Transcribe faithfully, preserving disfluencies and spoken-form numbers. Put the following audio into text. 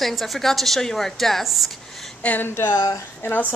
Things I forgot to show you our desk, and uh, and also.